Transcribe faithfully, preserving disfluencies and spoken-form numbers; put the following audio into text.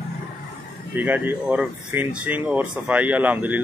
ठीक है जी। और फिनिशिंग और सफाई अल्हम्दुलिल्लाह।